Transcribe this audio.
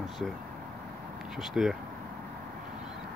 That's it. Just here.